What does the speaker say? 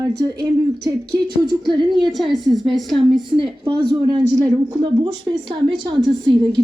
En büyük tepki çocukların yetersiz beslenmesine. Bazı öğrenciler okula boş beslenme çantasıyla gidiyor.